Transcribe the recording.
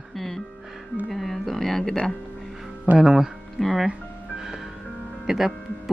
嗯，你看看怎么样给它？我来弄吧。嗯，给它。